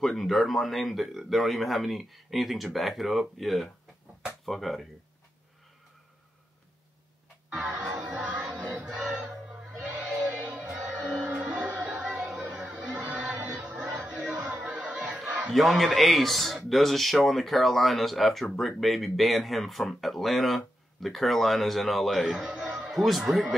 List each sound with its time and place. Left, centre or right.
0.2 s speech: centre
7.9 s music: centre
8.8 s music: centre
10.1 s music: right
10.7 s music: centre
15.0 s a sound: centre
15.4 s speech: centre